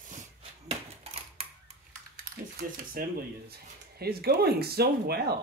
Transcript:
This disassembly is going so well.